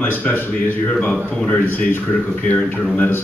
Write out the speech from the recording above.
My specialty is. You heard about pulmonary disease, critical care, internal medicine.